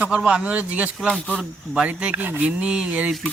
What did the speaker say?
করবো। আমি ওরে জিজ্ঞেস করলাম তোর বাড়িতে কি গিন্নি এই।